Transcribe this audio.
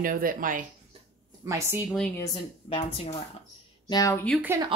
Know that my seedling isn't bouncing around. Now you can